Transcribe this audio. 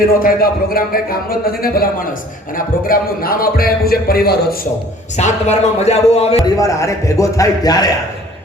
ન થાય તો આ પ્રોગ્રામ કઈ કામનો જ નથી ને ભલા માણસ. અને આ પ્રોગ્રામનું નામ આપણે આપ્યું છે પરિવારોત્સવ. 7 વારમાં મજા બહુ આવે, પરિવાર હારે ભેગો થાય ત્યારે આવે.